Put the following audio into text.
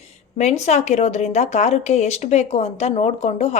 ಮೆಣಸು ಹಾಕಿರೋದ್ರಿಂದ ಖಾರಕ್ಕೆ ಎಷ್ಟು ಬೇಕು ಅಂತ ನೋಡಿಕೊಂಡು.